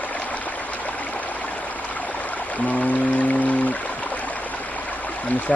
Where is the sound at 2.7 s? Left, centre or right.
Left.